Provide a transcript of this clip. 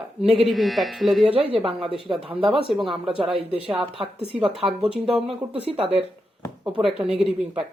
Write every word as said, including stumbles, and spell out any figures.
Negative impact ফেলে দেওয়া যায় যে বাংলাদেশিরা ধান্দাবাজ এবং আমরা যারা এই দেশে আর থাকতেছি বা থাকবো চিন্তা ভাবনা করতেছি, তাদের ওপর একটা নেগেটিভ ইম্প্যাক্ট।